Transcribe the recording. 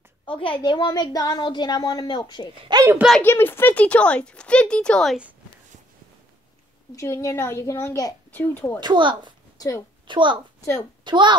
Okay, they want McDonald's and I want a milkshake. And you better give me 50 toys. 50 toys. Junior, no, you can only get 2 toys. 12. 2. 12. 2. 12.